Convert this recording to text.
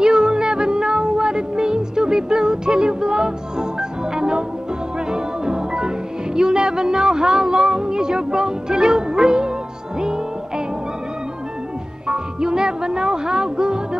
You'll never know what it means to be blue till you've lost an old friend. You'll never know how long is your road till you've reached the end. You'll never know how good a